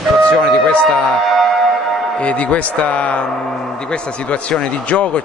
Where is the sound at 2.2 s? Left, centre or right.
Left.